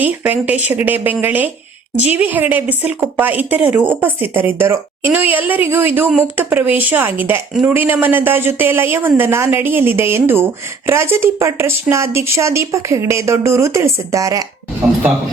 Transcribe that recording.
Venkatesh Hegde ಬೆಂಗಳೆ, GV Hegde ಬಿಸಲ್ಕೊಪ್ಪ ಇತರರು ಉಪಸ್ಥಿತರಿದ್ದರು. ಇನ್ನು ಎಲ್ಲರಿಗೂ ಇದು ಮುಕ್ತ ಪ್ರವೇಶ ಆಗಿದೆ. ನುಡಿನಮನದ ಜೊತೆ ಲಯವಂದನ ನಡೆಯಲಿದೆ ಎಂದು ರಾಜದೀಪ ಟ್ರಸ್ಟ್ನ ಅಧ್ಯಕ್ಷ ದೀಪಕ್ ಹೆಗಡೆ ದೊಡ್ಡೂರು ತಿಳಿಸಿದ್ದಾರೆ. ಸಂಸ್ಥಾಪಕ.